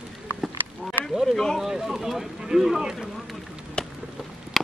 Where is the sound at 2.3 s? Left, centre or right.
Centre.